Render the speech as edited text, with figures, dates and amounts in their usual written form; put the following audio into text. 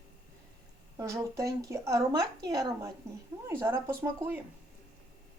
Жовтенькі, ароматні, ароматні. Ну і зараз посмакуємо.